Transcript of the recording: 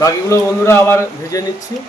বাকিগুলো বন্ধুরা আবার ভেজে নিচ্ছি।